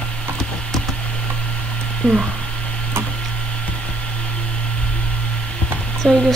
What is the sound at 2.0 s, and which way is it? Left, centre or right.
Speech, left.